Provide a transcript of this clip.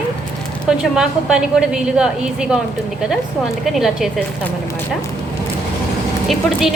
కొంచెం మాకు పని కూడా వీలుగా ఈజీగా ఉంటుంది కదా, సో అందుకని ఇలా చేసేస్తామన్నమాట. ఇప్పుడు దీన్ని.